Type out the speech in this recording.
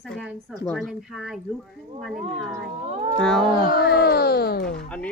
แสดงสด บอก วาเลนไทน์ลูกทุ่งวาเลนไทน์ เอา อันนี้